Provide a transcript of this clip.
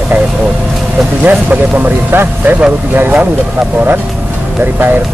PKSO. Tentunya sebagai pemerintah, saya baru 3 hari lalu dapat laporan dari Pak RT.